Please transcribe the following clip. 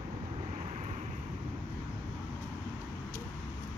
(no speech)